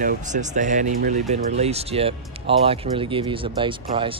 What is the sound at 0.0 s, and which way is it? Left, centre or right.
Speech, right.